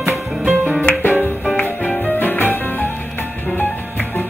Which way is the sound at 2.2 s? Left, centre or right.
Left.